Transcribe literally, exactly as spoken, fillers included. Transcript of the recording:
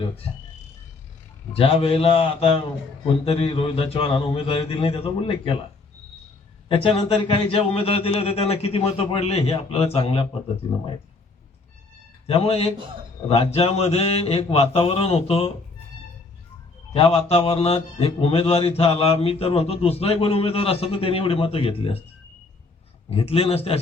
होते. ज्या वेळेला आता कोणतरी रोहिदास चव्हाण उमेदवारी दिली नाही त्याचा उल्लेख केला, त्याच्यानंतर काही ज्या उमेदवारी दिल्या होत्या त्यांना किती मतं पडले हे आपल्याला चांगल्या पद्धतीनं माहिती. त्यामुळे एक राज्यामध्ये एक वातावरण होतं, त्या वातावरणात एक उमेदवार इथं आला. मी तर म्हणतो दुसराही कोणी उमेदवार असता तर त्यांनी एवढी मतं घेतली असती, घेतले नसते.